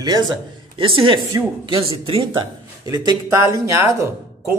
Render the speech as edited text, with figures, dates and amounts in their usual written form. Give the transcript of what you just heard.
Beleza? Esse refil 530, ele tem que estar alinhado com